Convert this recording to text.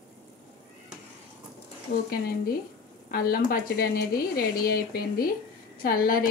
ఓకేనండి, అల్లం పచ్చడి అనేది రెడీ అయిపోయింది. చల్లారి.